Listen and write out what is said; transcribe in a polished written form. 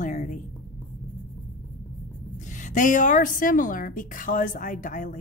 They are similar because I dilate.